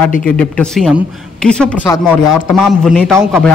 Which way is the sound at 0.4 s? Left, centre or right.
Centre.